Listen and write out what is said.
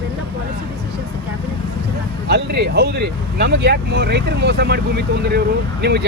ಎಲ್ಲ policy decisions, cabinet decision. ಅಲ್ರಿ, ಹೌದ್ರಿ. ನಮಗೆ ಯಾಕೆ ರೈತರಿಗೆ ಮೋಸ ಮಾಡಿ ಭೂಮಿ ತೊಗೊಂಡ್ರಿ ಇವರು? ನಿಮ್ಗೆ.